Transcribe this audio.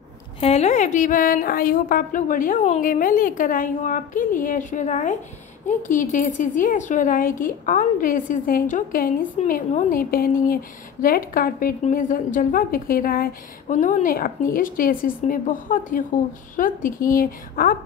Hello everyone, I hope आप लोग बढ़िया होंगे। मैं लेकर आई हूँ आपके लिए ऐश्वर्या राय की ड्रेसेस। ये ऐश्वर्या राय की ऑल ड्रेसेस हैं जो कैनिस में उन्होंने पहनी है। रेड कारपेट में जलवा बिखेरा है। उन्होंने अपनी इस ड्रेसेस में बहुत ही खूबसूरत दिखी हैं। आप।